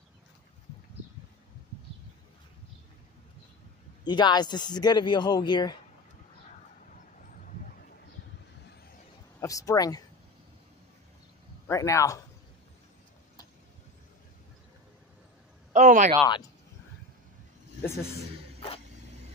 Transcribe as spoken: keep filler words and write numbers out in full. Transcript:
You guys, this is gonna be a whole year of spring right now. Oh my god. This is...